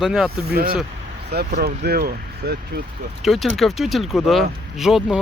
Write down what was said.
Завдання тобі все. Все правдиво, все чітко. Тютелька в тютельку, да? Жодного.